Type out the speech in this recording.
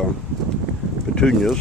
petunias.